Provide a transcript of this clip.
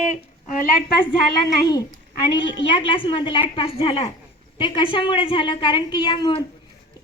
Light pass झाला नाही आणि या ग्लासमध्ये लाईट पास झाला. ते कशामुळे झालं? कारण की या.